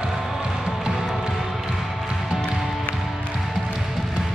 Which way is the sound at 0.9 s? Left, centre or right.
Centre.